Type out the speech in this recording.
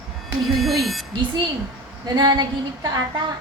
Huy, huy, huy! Gising! Nananaginip ka ata.